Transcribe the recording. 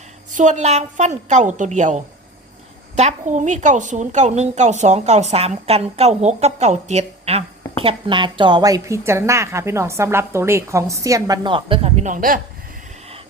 ส่วนล่างฟันเก้าตัวเดียว จับคู่มี 90 91 92 93 กัน 96 กับ 97 อ่ะ แคปหน้าจอไว้พิจารณาค่ะพี่น้องสำหรับตัวเลขของเซียนบ้านนอกเด้อค่ะพี่น้องเด้อ